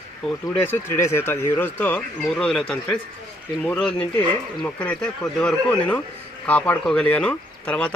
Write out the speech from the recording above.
ఒక 2 days 3 days అవుతుంది. ఈ రోజుతో 3 రోజులు అవుతుంది ఫ్రెండ్స్. ఈ 3 రోజుల నుండి ఈ మొక్కనైతే కొద్ది వరకు నేను కాపాడుకోగలిగాను. తర్వాత.